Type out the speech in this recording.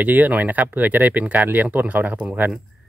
เยอะๆหน่อยนะครับเพื่อจะได้เป็นการเลี้ยงต้นเขานะครับผมทุกท่าน